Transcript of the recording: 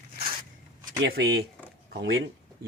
เกียร์ฟรีของ winch.